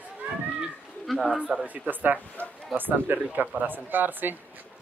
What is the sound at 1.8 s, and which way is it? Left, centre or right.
Speech, right.